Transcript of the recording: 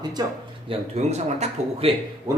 됐죠? 그냥 동영상만 딱 보고 그래. 오늘.